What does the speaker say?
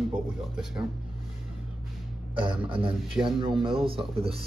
But we got a discount. And then General Mills, that'll be the